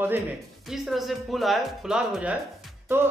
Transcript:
पौधे में इस तरह से फूल आए, फुलार हो जाए तो।